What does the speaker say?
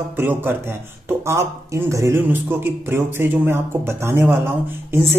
प्रयोग करते हैं। तो आप इन घरेलू नुस्खों की प्रयोग से जो मैं आपको बताने वाला हूं, इनसे।